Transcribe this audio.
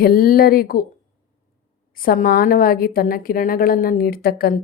ಎಲ್ಲರಿಗೂ ಸಮಾನವಾಗಿ ತನ್ನ ಕಿರಣಗಳನ್ನು ನೀಡ್ತಕ್ಕಂಥ.